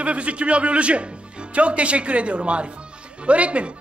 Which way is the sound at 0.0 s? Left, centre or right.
Right.